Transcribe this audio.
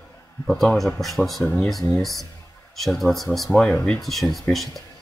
Потом уже пошло все вниз, вниз. Сейчас 28, видите, еще здесь пишет.